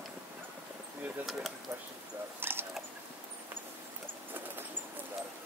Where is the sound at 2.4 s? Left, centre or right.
Right.